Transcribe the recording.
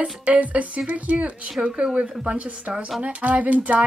This is a super cute choker with a bunch of stars on it, and I've been dying